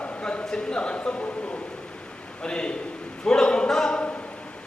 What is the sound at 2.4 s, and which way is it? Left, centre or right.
A man's voice, centre.